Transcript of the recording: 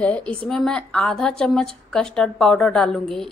है। इसमें मैं आधा चम्मच कस्टर्ड पाउडर डालूंगी।